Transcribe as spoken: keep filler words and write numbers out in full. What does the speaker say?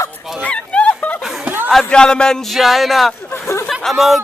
I've got a mangina. I'm all.